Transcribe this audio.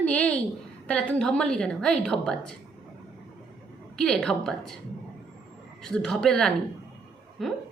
নেই, তাহলে এত ঢপ মারলি কেন? এই ঢপবাজ, কী রে ঢপবাজ, শুধু ঢপের রানী। হুম।